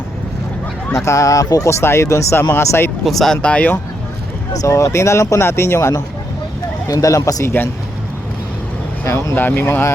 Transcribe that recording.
Naka-focus tayo doon sa mga site kung saan tayo. So tingnan lang po natin yung ano, yung dalampasigan. Ayan, ang dami mga